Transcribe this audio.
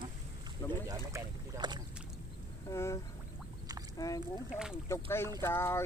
Giờ mấy cây này chứ đâu. 2, 4, 6, chục cây luôn trời.